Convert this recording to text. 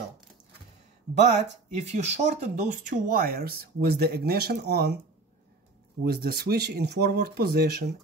But if you shorted those two wires with the ignition on, with the switch in forward position